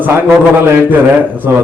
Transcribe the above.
Song ನೋಡಿದವರೆಲ್ಲ ಹೇಳ್ತಾರೆ. So.